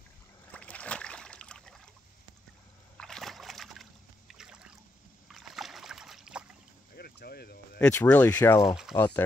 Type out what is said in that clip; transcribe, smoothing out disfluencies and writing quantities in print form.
I gotta tell you though, that It's really shallow out there.